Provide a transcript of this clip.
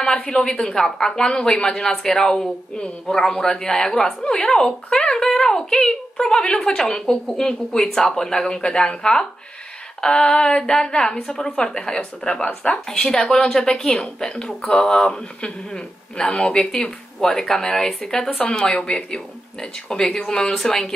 M-ar fi lovit în cap. Acum nu vă imaginați că era o ramură din aia groasă. Nu, era o creangă, era ok, probabil îmi făcea un cucui țapă dacă îmi cădea în cap. Dar da, mi s-a părut foarte haioasă treaba asta. Și de acolo începe chinul, pentru că n-am obiectiv. Oare camera e stricată sau nu mai e obiectivul? Deci obiectivul meu nu se mai închide.